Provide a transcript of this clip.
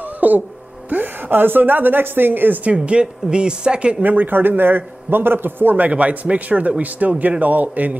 So now the next thing is to get the second memory card in there, bump it up to 4 megabytes, make sure that we still get it all in.